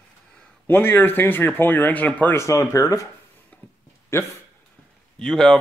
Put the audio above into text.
One of the other things when you're pulling your engine apart, it's not imperative. If you have